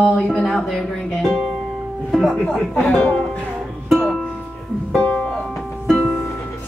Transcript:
Even out there drinking. Yeah.